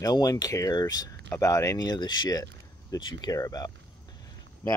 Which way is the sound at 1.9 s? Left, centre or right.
Left.